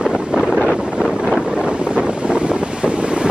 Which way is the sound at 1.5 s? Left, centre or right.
Right.